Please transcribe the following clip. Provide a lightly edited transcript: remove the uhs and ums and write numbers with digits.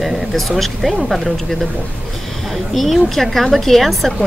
Pessoas que têm um padrão de vida bom. E o que acaba que essa